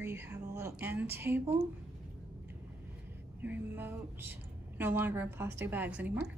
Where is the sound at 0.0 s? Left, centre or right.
Centre.